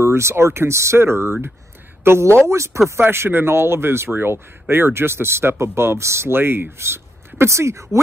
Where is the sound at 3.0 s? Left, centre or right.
Right.